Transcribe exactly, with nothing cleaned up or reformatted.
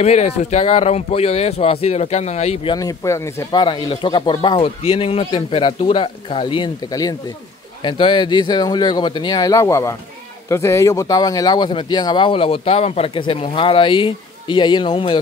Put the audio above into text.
Mire, si usted agarra un pollo de esos, así de los que andan ahí, pues ya ni se puede, ni se paran y los toca por bajo, tienen una temperatura caliente, caliente. Entonces dice don Julio que como tenía el agua, va. Entonces ellos botaban el agua, se metían abajo, la botaban para que se mojara ahí y ahí en lo húmedo.